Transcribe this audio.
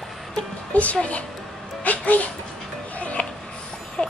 はい、よし、おいで。はい、おいで。はいはい。はい。